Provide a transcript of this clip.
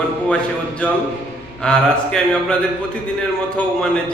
প্রবাসী উজ্জ্বল। আর আজকে আমি আপনাদের প্রতিদিনের মতো ওমানে।